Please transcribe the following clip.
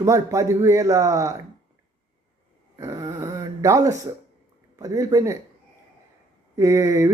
సుమారు $10,000, 10,000 పైనే. ఈ.